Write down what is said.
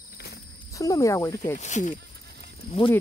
숫놈이라고 이렇게 물이.